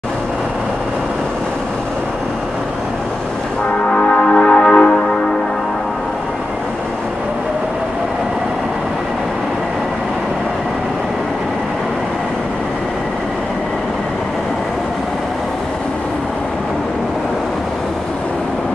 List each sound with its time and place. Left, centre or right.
3.8 s music: centre